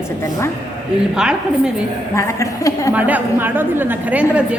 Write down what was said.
ಅನ್ಸುತ್ತಲ್ವಾ? ಇಲ್ಲಿ ಭಾಳ ಕಡಿಮೆ ರೀ. ಭಾಳ ಕಡಿಮೆ. ಮಾಡೋದಿಲ್ಲ ನಾ ಖರೆ ಅಂದ್ರೆ.